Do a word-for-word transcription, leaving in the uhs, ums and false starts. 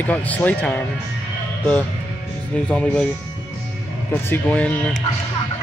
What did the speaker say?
Got Slaytime, the new zombie baby. Got to see Gwen.